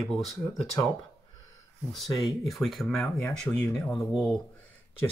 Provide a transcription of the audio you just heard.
Cables at the top. We'll see if we can mount the actual unit on the wall.